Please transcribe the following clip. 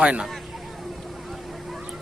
হয় না।